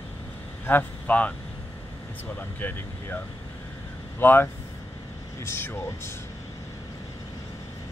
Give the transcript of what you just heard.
Have fun is what I'm getting here. Life is short.